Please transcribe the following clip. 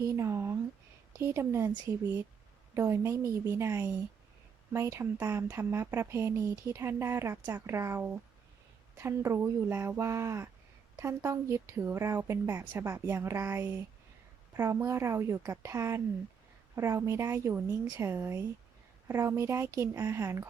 พี่น้องที่ดำเนินชีวิตโดยไม่มีวินัย ไม่ทำตามธรรมประเพณีที่ท่านได้รับจากเรา ท่านรู้อยู่แล้วว่าท่านต้องยึดถือเราเป็นแบบฉบับอย่างไร เพราะเมื่อเราอยู่กับท่าน เราไม่ได้อยู่นิ่งเฉย เราไม่ได้กินอาหาร